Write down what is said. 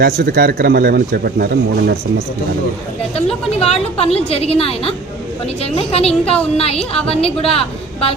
శాశ్వత కార్యక్రమాలు ఏమైనా చేపట్టినారా 3.5 సంవత్సరాల కాలంలో? గతంలో కొన్ని వార్డులు పనులు జరిగినాయన, కొన్ని జరిగినాయి, కానీ ఇంకా ఉన్నాయి. అవన్నీ కూడా.